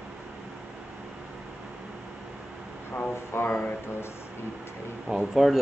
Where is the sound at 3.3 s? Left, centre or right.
Left.